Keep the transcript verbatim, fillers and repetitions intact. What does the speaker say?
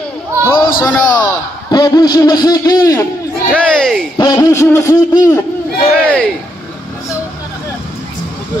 Hosanna! प्रभु यीशु मसीह की जय। प्रभु यीशु मसीह की जय।